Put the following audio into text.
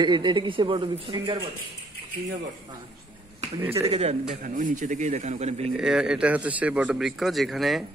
এটা কিসের বটবৃক্ষ? নিচে থেকে দেখান, ওই নিচে থেকেই দেখান, ওখানে। এটা হচ্ছে সেই বটবৃক্ষ যেখানে।